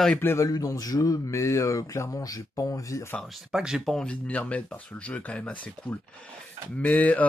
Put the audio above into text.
Replay value dans ce jeu, mais clairement j'ai pas envie, enfin c'est pas que j'ai pas envie de m'y remettre parce que le jeu est quand même assez cool, mais